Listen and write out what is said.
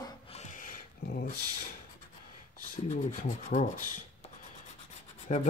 Let's see what we come across. Have